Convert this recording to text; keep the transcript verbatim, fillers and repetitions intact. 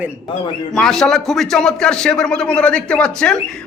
হ্যাঁ ভাই, beauty। মাশাআল্লাহ, খুবই চমৎকার শেপের মধ্যে বন্ধুরা দেখতে পাচ্ছেন।